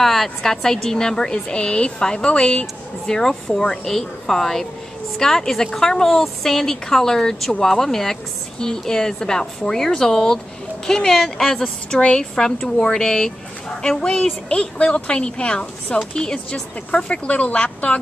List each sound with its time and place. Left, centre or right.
0.0 s a woman's voice: centre
14.5 s a woman's voice: centre